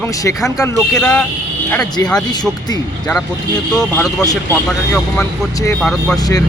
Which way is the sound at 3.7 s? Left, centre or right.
Centre.